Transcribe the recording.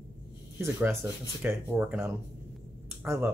He's aggressive. It's okay. We're working on him. I love